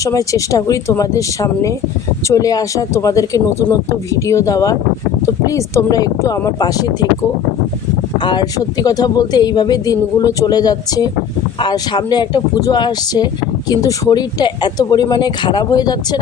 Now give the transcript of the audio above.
সময় চেষ্টা করি তোমাদের সামনে চলে আসা, তোমাদেরকে নতুনত্ব ভিডিও দেওয়ার। তো প্লিজ তোমরা একটু আমার পাশে থেকো। আর সত্যি কথা বলতে এইভাবে দিনগুলো চলে যাচ্ছে। আর সামনে একটা পুজো আসছে, কিন্তু শরীরটা এত পরিমাণে খারাপ হয়ে যাচ্ছে।